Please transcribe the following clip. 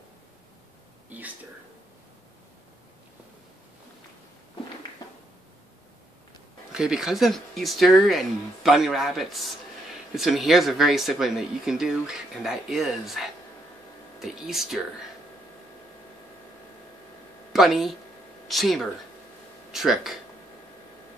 Easter. Okay, because of Easter and bunny rabbits, this one here is a very simple thing that you can do, and that is the Easter Bunny Chamber trick.